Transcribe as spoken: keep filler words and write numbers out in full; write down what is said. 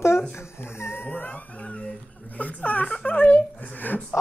Was recorded or uploaded remains a mystery, as it looks.